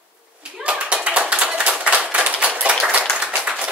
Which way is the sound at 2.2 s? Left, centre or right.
Right.